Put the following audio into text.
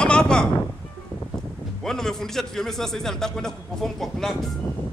Mama hapa. Wewe ndio umefundisha Trio Mio, sasa hizi anataka kwenda kuperform kwa clubs.